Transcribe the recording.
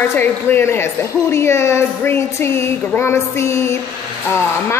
Blend. It has the hoodia, green tea, guarana seed,